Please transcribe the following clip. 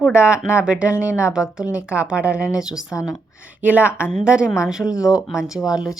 కూడా నా బిడ్డల్ని, నా భక్తుల్ని కాపాడాలనే చూస్తాను. ఇలా అందరి మనుషుల్లో మంచివాళ్ళు.